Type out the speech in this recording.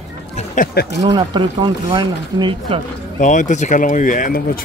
En un apretón truena, necesitas. No, entonces checarlo muy bien, don Poncho.